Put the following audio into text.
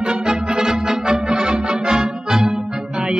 (no speech)